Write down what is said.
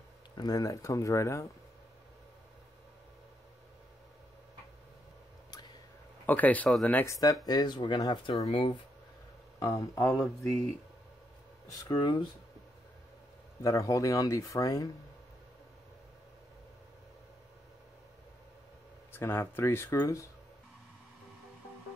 And then that comes right out. Okay, so the next step is we're gonna have to remove all of the screws that are holding on the frame. It's gonna have 3 screws.